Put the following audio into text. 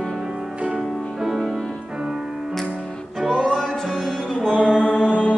Joy to the world.